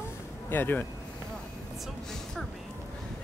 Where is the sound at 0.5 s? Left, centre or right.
Left.